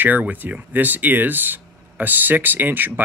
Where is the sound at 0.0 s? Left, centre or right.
Right.